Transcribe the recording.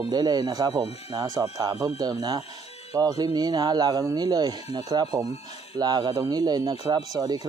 ผมได้เลยนะครับผมนะสอบถามเพิ่มเติมนะก็คลิปนี้นะลากันตรงนี้เลยนะครับผมลากันตรงนี้เลยนะครับสวัสดีครับ